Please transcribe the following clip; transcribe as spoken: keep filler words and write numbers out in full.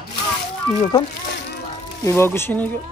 Iya kan? Lebih bagus ini kok.